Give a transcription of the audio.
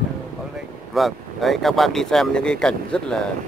Vâng, đấy các bác đi xem những cái cảnh rất là.